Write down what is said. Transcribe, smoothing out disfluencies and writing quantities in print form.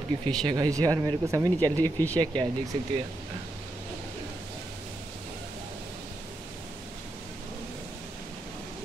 की फिश है गाइस यार, मेरे को समझ नहीं चल रही है फिश है क्या है, देख सकते हो यार।